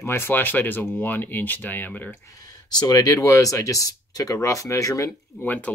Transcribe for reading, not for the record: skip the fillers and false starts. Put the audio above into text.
My flashlight is a 1-inch diameter. So what I did was I just took a rough measurement, went to